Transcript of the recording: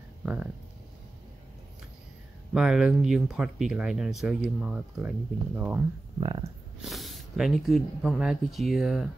បាទបាទឥឡូវយើងផុតពីកន្លែង dinosaur យើងមកកន្លែងនេះវិញម្ដងបាទកន្លែងនេះគឺផងដែរគឺជា។